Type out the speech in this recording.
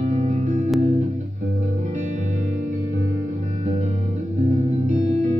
(no speech)